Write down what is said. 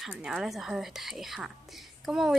朋友呢，就可以去睇下。咁我會。